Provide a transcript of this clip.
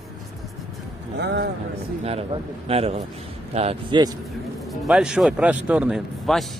Merhaba. Merhaba. Так, здесь большой, просторный.